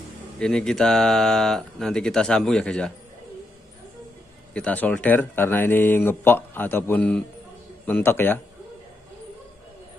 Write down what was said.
Ini nanti kita sambung ya guys ya. Kita solder karena ini ngepok ataupun mentok ya.